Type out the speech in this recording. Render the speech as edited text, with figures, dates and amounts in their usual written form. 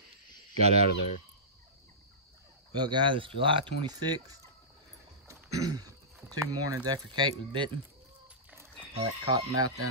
Got out of there. Well, guys, it's July 26th. 2 mornings after Kate was bitten by that cottonmouth down